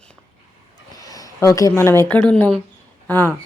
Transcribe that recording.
Okay, మనం ఎక్కడున్నాం?